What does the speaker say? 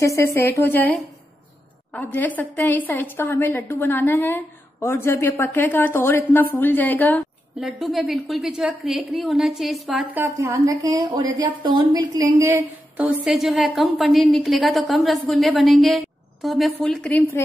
अच्छे से सेट हो जाए। आप देख सकते हैं इस साइज का हमें लड्डू बनाना है और जब ये पकेगा तो और इतना फूल जाएगा। लड्डू में बिल्कुल भी जो है क्रैक नहीं होना चाहिए, इस बात का आप ध्यान रखें। और यदि आप टोन मिल्क लेंगे तो उससे जो है कम पनीर निकलेगा तो कम रसगुल्ले बनेंगे। तो हमें फुल क्रीम।